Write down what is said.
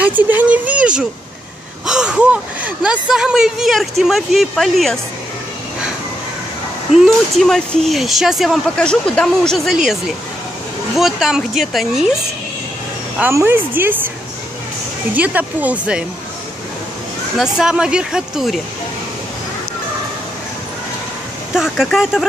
Я тебя не вижу. Ого, на самый верх Тимофей полез. Ну, Тимофей, сейчас я вам покажу, куда мы уже залезли. Вот там где-то низ, а мы здесь где-то ползаем. На самой верхотуре. Так, какая-то